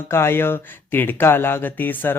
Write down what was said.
काय तिडका लागती.